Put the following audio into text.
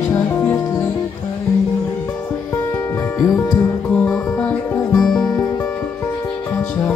Trai viết lên tay lời yêu thương cô gái ấy có.